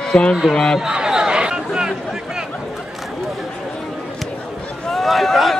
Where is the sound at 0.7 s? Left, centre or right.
Centre.